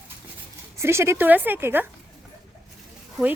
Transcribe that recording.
श्रीशा, ती तुळस आहे का ग? होय.